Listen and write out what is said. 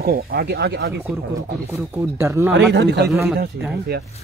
आगे आगे आगे, रुको रुको रुको रुको रुको, डरना मत, अरे इधर दिखाओ, डरना मत। इधर से यार।